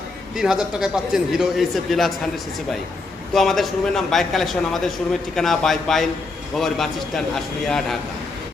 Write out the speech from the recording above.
3000 টাকায় পাচ্ছেন hero HF deluxe 100 CC bike. তো আমাদের শোরুমের নাম বাইক কালেকশন। আমাদের শোরুমের ঠিকানা বাইপাইল, গোবর বাস স্ট্যান্ড, আশুলিয়া, ঢাকা।